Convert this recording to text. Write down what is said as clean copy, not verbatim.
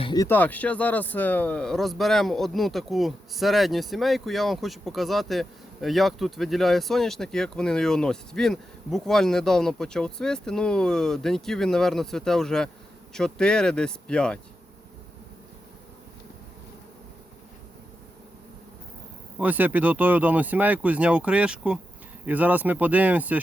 І так, ще зараз розберемо одну таку середню сімейку. Я вам хочу показати, як тут виділяє соняшник і як вони його носять. Він буквально недавно почав цвісти, ну, деньків він, мабуть, цвіте вже 4, десь 5. Ось я підготовив дану сімейку, зняв кришку. І зараз ми подивимося,